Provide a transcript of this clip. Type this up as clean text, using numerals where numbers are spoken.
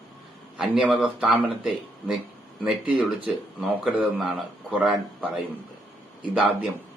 അന്യമത സ്ഥാപനത്തെ നെറ്റിചുളിച്ച് നോക്കരുതെന്നാണ് ഖുറാൻ പറയുന്നത്. ഇതാദ്യം.